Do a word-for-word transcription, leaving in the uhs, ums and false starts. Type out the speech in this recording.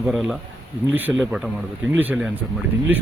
ಬರಲ್ಲ, ಇಂಗ್ಲೀಷಲ್ಲೇ ಪಾಠ ಮಾಡಬೇಕು, ಇಂಗ್ಲೀಷಲ್ಲೇ ಆನ್ಸರ್ ಮಾಡಿದ್ದು ಇಂಗ್ಲೀಷ್.